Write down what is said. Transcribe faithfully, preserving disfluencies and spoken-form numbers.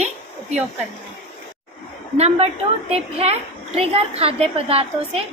उपयोग करना है। Number two tip है ट्रिगर खाद्य पदार्थों से।